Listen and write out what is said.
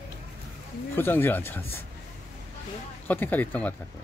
포장지를 안 찾았어. 커팅칼 있던 것 같아.